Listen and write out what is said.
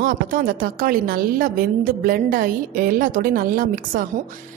அப்போ தான் அந்த தக்காளி நல்லா வெந்து பிளெண்ட் ஆகி எல்லாத்தோடையும் நல்லா மிக்ஸ் ஆகும்.